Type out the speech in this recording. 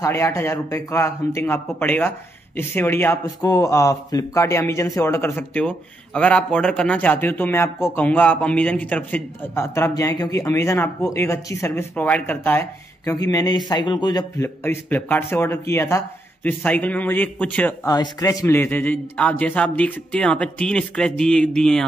8,500 रुपये का समथिंग आपको पड़ेगा। इससे बढ़िया आप उसको फ्लिपकार्ट या अमेजन से ऑर्डर कर सकते हो। अगर आप ऑर्डर करना चाहते हो तो मैं आपको कहूँगा आप अमेजन की तरफ जाएँ, क्योंकि अमेजन आपको एक अच्छी सर्विस प्रोवाइड करता है। क्योंकि मैंने इस साइकिल को जब इस फ्लिपकार्ट से ऑर्डर किया था तो इस साइकिल में मुझे कुछ स्क्रैच मिले थे। आप जैसा आप देख सकते हो यहाँ पे 3 स्क्रैच दिए हैं।